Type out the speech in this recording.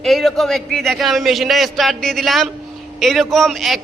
এইরকম একটি দেখেন, আমি মেশিনটা স্টার্ট দিয়ে দিলাম। এইরকম।